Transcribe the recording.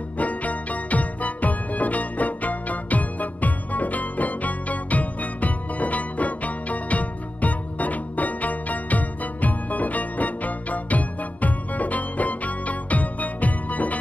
(no speech)